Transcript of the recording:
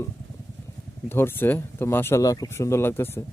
ধরছে, তো মাশাআল্লাহ খুব সুন্দর লাগতেছে।